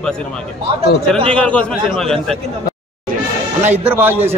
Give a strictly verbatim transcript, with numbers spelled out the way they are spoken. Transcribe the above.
సినిమాకి చిరంజీవి గారి కోసమే సినిమాకి అంతే. అన్న ఇద్దరు బాగా చేశారు.